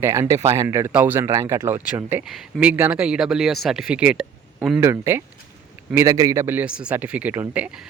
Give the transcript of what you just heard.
అంటే 500, 1000 ర్యాంక్ అట్లా వచ్చి ఉంటే, మీకు గనక ఈడబ్ల్యూఎస్ సర్టిఫికేట్ ఉండుంటే, మీ దగ్గర ఈడబ్ల్యూఎస్ సర్టిఫికేట్ ఉంటే.